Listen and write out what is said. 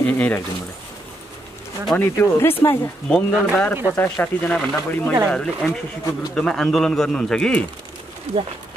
यहीँ राखिदिनु मलाई। अनि त्यो मङ्गलबार 50-60 जना भन्दा बढी महिलाहरूले एमसिसीको विरुद्धमा आन्दोलन गर्नुहुन्छ कि?